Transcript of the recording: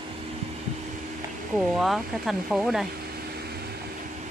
Của cái thành phố đây.